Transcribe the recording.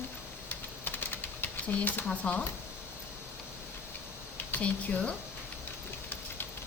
JS 가서 JQ.